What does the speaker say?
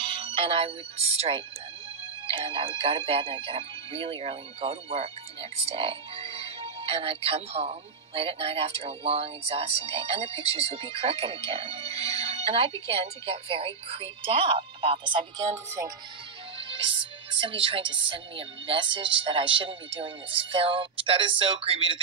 And I would straighten them, and I would go to bed, and I'd get up really early and go to work the next day. And I'd come home late at night after a long, exhausting day, and the pictures would be crooked again. And I began to get very creeped out about this. I began to think, is somebody trying to send me a message that I shouldn't be doing this film? That is so creepy to